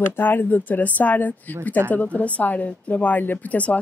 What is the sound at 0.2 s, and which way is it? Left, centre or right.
A woman's voice, left.